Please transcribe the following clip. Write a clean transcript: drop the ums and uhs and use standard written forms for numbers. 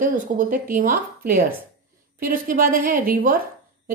हैं, उसको बोलते हैं team of players. फिर उसके बाद है रिवर।